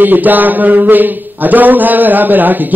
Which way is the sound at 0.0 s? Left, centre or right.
Right.